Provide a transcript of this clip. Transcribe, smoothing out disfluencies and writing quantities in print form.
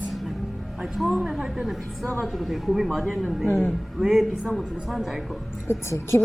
네. 아니, 처음에 살 때는 비싸가지고 되게 고민 많이 했는데 왜 비싼 거 주고 사는지 알 것 같아. 그치. 기분.